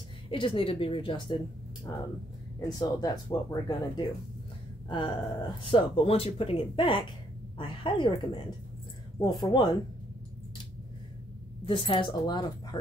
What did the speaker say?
It just needed to be readjusted. And so that's what we're gonna do. But once you're putting it back, I highly recommend, well, for one, this has a lot of parts.